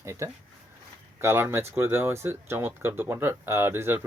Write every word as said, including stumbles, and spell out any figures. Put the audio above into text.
এটা colour match করে দেওয়া হয়েছে। চমৎকার দোপাট্টা, ডিজিটাল।